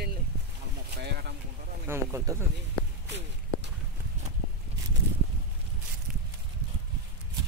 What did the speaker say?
అమ్ముకుంటారు.